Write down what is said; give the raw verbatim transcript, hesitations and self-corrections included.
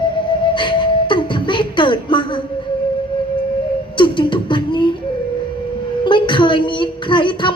ตั้งแต่แม่เกิดมา จนถึงทุกวันนี้ ไม่เคยมีใครทำ